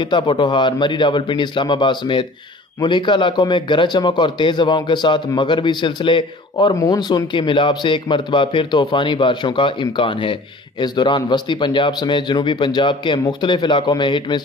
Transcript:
खित्ता पोटोहार, मरी, रावलपिंडी, इस्लामाबाद समेत मुल्हिका इलाकों में गरज चमक और तेज़ हवाओं के साथ मगरबी सिलसिले और मानसून के मिलाप से एक मरतबा फिर तूफानी बारिशों का इम्कान है। इस दौरान वस्ती पंजाब समेत जनूबी पंजाब के मुख्तलिफ इलाकों में हिट।